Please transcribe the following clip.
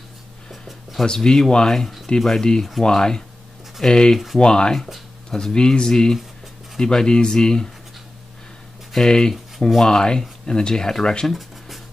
Plus Vy d by dy ay plus Vz d by dz ay in the j hat direction.